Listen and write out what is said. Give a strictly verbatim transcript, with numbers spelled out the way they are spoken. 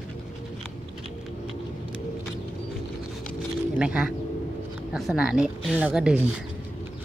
เห็นไหมคะ ลักษณะนี้เราก็ดึง